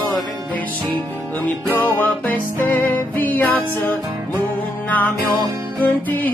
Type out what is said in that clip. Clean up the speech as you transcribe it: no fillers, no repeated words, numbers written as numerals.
Deși îmi plouă peste viață, mâna mi-o întindă.